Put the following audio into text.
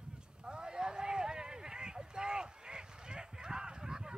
¡Ahí viene! ¡Ahí está!